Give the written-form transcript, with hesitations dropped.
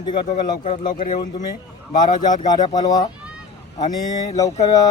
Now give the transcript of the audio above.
करतो का लवकरात लवकर येऊन तुम्ही 12च्या आत गाड्या पलवा आणि लवकर.